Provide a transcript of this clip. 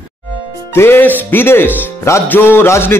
দেশ বিদেশ, রাজ্য, রাজনীতি।